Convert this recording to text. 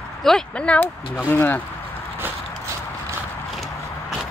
อุ้ย มันเน่า ดอกนึงนะ